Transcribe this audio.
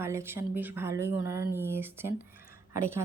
Collection বেশ ভালোই ওনারা নিয়ে এসছেন। আর এখান।